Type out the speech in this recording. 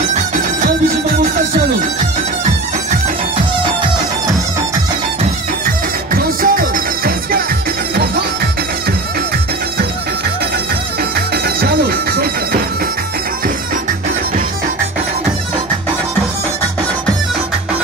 Her bijî mamosta Şalo. Can Şalo, Seske. Aha. Şalo, Şoker.